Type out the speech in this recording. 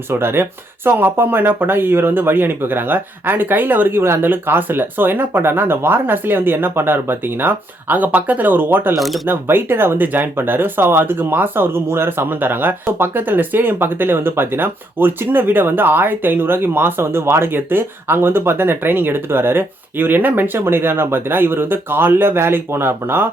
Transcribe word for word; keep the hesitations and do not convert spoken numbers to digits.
சொல்றாரு. ஸோ அவங்க அப்பா அம்மா என்ன பண்ணா இவர் வந்து வழி அனுப்பி வைக்கிறாங்க. அண்ட் கையில் அவருக்கு இவர் அந்த அளவுக்கு காசு இல்லை. ஸோ என்ன பண்றாருன்னா, அந்த வாரணாசிலே வந்து என்ன பண்றாரு பார்த்தீங்கன்னா, அங்கே பக்கத்தில் ஒரு ஹோட்டலில் வந்து பார்த்தீங்கன்னா வெயிட்டராக வந்து ஜாயின் பண்றாரு. ஸோ அதுக்கு மாசம் அவருக்கு மூணாயிரம் சம்பளம் தராங்க. ஸோ பக்கத்தில் இந்த ஸ்டேடியம் பக்கத்துல வந்து பார்த்தீங்கன்னா ஒரு சின்ன வீடை வந்து ஆயிரத்தி ஐநூறுரூவாய்க்கு மாசம் வந்து வாடகை எடுத்து அங்கே வந்து பார்த்தா அந்த ட்ரைனிங் எடுத்துட்டு வராரு. இவர் என்ன மென்ஷன் பண்ணிருக்காருன்னா பார்த்தீங்கன்னா, இவர் வந்து காலைல வேலைக்கு போனார் அப்படின்னா.